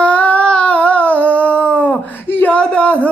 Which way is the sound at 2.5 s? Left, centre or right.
Left.